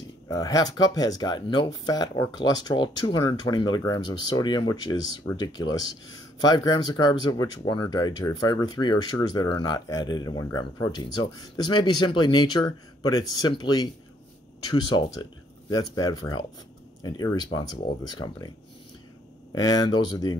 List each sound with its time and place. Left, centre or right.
0.3 s speech: centre
15.7 s speech: centre
19.5 s speech: centre